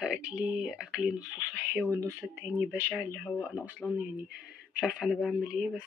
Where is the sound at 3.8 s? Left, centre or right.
Left.